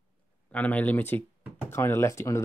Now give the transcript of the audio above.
Anime Limited kind of left it under